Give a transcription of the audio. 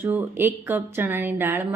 1 cup ચણાની દાળમાં.